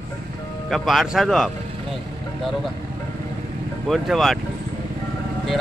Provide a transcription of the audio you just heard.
क्या पार्षद हो आप? नहीं, दारोगा। कौन से वार्ड के?